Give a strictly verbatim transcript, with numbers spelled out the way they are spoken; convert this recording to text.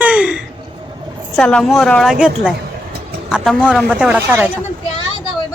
चला, मोरावळा घेतलाय, आता मोरंबा तेवढा करायचा.